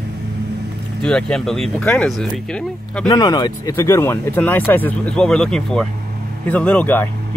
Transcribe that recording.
Dude, I can't believe it. What kind is it? Are you kidding me? How big? No, no, no. It's a good one. It's a nice size. It's what we're looking for. He's a little guy.